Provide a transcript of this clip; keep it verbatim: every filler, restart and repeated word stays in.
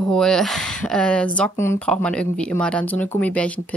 Alkohol, äh, Socken braucht man irgendwie immer, dann so eine Gummibärchenpizza.